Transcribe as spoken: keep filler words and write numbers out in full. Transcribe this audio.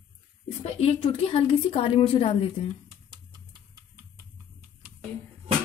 इस पर एक चुटकी हल्की सी काली मिर्ची डाल देते हैं।